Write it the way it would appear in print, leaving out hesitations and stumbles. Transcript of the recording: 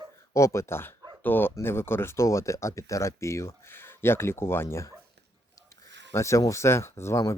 опита, то не використовувати апітерапію як лікування. На цьому все. З вами.